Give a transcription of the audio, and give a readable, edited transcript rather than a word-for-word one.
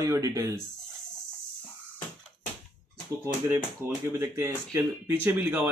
Your details. इसको खोल के भी देखते हैं। इसके पीछे भी लिखा हुआ।